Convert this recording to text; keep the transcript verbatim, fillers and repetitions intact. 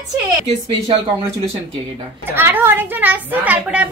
Special congratulation cake এটা। আরো অনেকজন আসছে, তারপরে।